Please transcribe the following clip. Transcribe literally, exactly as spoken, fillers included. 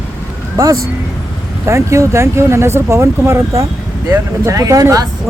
Boss, thank you, thank you. ನನ್ನ ಹೆಸರು ಪವನ್ ಕುಮಾರ್ ಅಂತ. ಒಂದು ಪುಟಾಣಿ.